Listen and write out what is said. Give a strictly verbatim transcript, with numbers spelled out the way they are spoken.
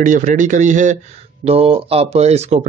P D F ready करी है, तो आप इसको।